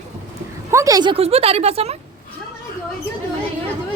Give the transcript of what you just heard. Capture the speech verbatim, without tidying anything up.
શું કહે છે ખુશ્બુ તારી ભાષામાં?